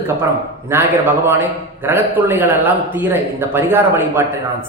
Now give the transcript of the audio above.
அப்புறம் விநாயகர் பகவானே, கிரகத்தொல்லைகள் எல்லாம் தீர இந்த பரிகார வழிபாட்டை நான்